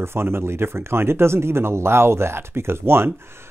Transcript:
Fundamentally different kind. It doesn't even allow that because, one,